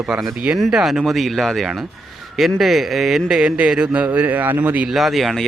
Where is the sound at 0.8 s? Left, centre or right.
Centre.